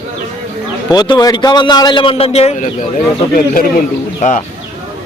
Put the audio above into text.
പോത്ത് മേടിക്കാൻ വന്ന ആളല്ലേ മണ്ടന്റെ? ആ.